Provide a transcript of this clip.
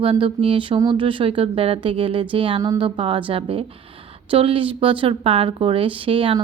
বান্ধব নিয়ে সমুদ্র সৈকত বেড়াতে গেলে যে আনন্দ পাওয়া যাবে, 40 বছর পার করে সেই আনন্দ।